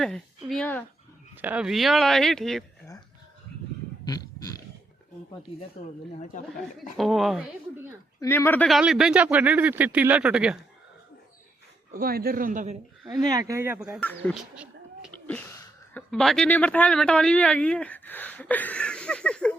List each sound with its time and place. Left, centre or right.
0.0 s speech: centre
1.4 s speech: centre
4.0 s a sound: centre
5.8 s speech: left
6.9 s speech: centre
11.9 s a man's voice: right
13.1 s speech: centre
14.0 s speech: centre
14.5 s a sound: centre
16.0 s speech: centre